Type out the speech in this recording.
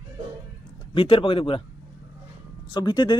ଭିତରେ ପକେଇଦେ ପୁରା। ସବୁ ଭିତରେ ଦେ।